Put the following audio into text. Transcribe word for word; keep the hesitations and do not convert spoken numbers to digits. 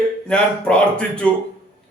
ഞാൻ പ്രാർത്ഥിച്ചു.